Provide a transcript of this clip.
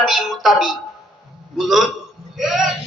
মুতাবি বুঝুন।